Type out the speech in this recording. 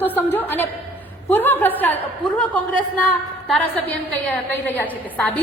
તો સમજો. અને પૂર્વ કોંગ્રેસના ધારાસભ્ય એમ કહી રહ્યા છે કે સાબિત.